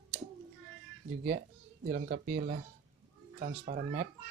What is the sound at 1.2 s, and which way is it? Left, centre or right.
A child's voice, right.